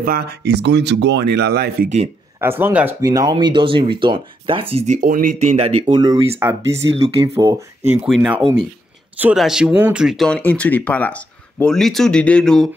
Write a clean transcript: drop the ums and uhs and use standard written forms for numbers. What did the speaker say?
Is going to go on in her life again. As long as Queen Naomi doesn't return, that is the only thing that the Oloris are busy looking for in Queen Naomi, so that she won't return into the palace. But little did they know.